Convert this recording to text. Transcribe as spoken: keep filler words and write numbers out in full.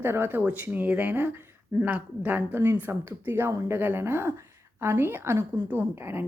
తర్వాత వచ్చిన ఏదైనా నాకు దాంతో నేను సంతృప్తిగా ఉండగలనా అని అనుకుంటూ ఉంటాడండి.